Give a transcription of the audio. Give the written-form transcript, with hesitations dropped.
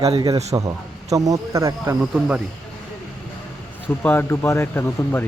গাড়ির গ্যারেজ সহ চমৎকার একটা নতুন বাড়ি, সুপার ডুপার একটা নতুন বাড়ি।